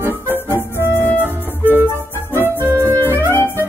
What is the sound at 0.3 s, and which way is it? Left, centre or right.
Music, left.